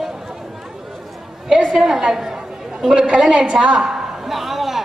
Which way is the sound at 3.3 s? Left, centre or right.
Right.